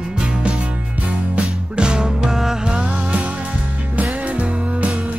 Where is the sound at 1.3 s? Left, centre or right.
Right.